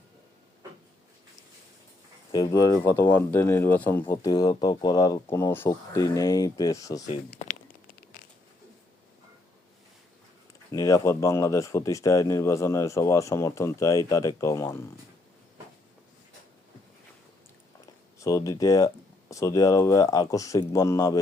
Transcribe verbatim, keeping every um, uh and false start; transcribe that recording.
ফেব্রুয়ারির প্রথমার্ধে নির্বাচন প্রতিহত করার কোনো শক্তি নেই, প্রেস সচিব। নিরাপদ বাংলাদেশ প্রতিষ্ঠায় নির্বাচনে সবার সমর্থন চাই তারেক রহমান। সৌদিতে সৌদি আরবে আকস্মিক বন্যা।